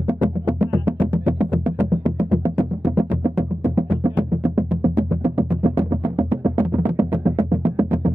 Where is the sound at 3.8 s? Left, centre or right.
Centre.